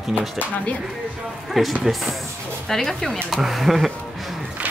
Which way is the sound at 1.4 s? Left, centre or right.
Centre.